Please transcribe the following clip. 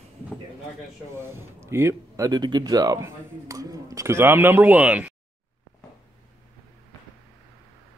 They're not gonna show up. Yep, I did a good job. It's because I'm number one.